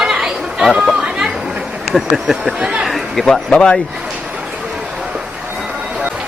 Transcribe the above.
Sige po. Bye-bye.